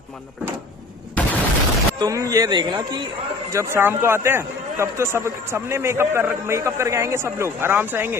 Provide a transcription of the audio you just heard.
मानना पड़ेगा। तुम ये देखना कि जब शाम को आते हैं तब तो सबने मेकअप करके आएंगे, सब लोग आराम से आएंगे।